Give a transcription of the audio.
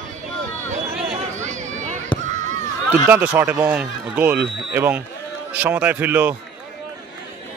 দুর্দান্ত শট এবং গোল, এবং সমতায় ফিরল।